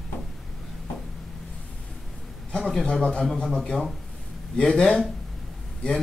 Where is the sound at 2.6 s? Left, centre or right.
Centre.